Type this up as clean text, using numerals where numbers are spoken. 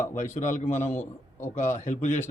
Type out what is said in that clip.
వయసురాలకి మనము ఒక హెల్ప్ చేసిన.